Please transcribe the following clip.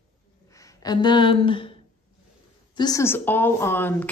And then this is all on